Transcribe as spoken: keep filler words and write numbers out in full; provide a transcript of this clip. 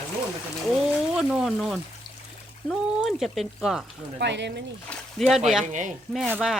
โอ้โน่นโน่น นู่นจะเป็นเกาะ ไปได้ไหมนี่ เดี๋ยวเดี๋ยว ปล่อยได้ไง แม่ว่า